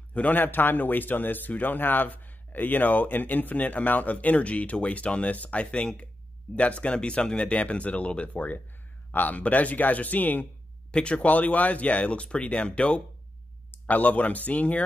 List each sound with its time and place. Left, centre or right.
0.1 s speech: left
10.9 s speech: left
13.8 s speech: left